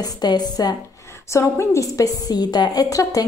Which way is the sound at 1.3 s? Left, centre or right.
Left.